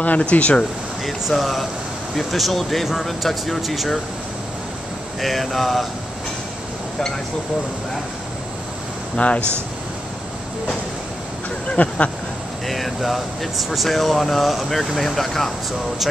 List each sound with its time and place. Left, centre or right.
0.2 s speech: left
1.3 s speech: centre
5.2 s speech: centre
9.1 s a man's voice: left
11.7 s speech: left
12.6 s speech: centre